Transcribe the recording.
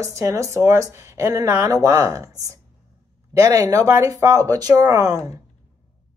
Ten of Swords, and the Nine of Wands. That ain't nobody's fault but your own.